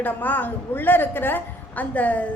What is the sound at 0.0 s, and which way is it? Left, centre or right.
A woman's voice, left.